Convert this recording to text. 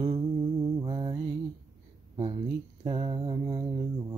Malika malua.